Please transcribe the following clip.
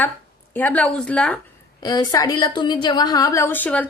ह्या ब्लाऊजला, साडीला तुम्ही जेव्हा हा ब्लाऊज शिवाल.